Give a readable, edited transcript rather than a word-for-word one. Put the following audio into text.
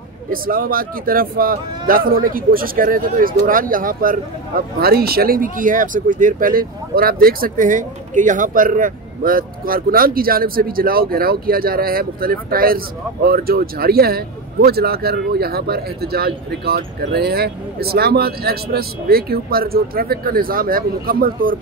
इस्लामाबाद की तरफ दाखिल होने की कोशिश कर रहे थे, तो इस दौरान यहाँ पर भारी शेलिंग भी की है अब से कुछ देर पहले। और आप देख सकते हैं कि यहाँ पर कारकुनान की जानिब से भी जलाओ घेराव किया जा रहा है। मुख्तलिफ टायर्स और जो झाड़ियाँ हैं वो जलाकर वो यहाँ पर एहतजाज रिकॉर्ड कर रहे हैं। इस्लामाबाद एक्सप्रेस वे के ऊपर जो ट्रैफिक का निज़ाम है वो मुकम्मल तौर।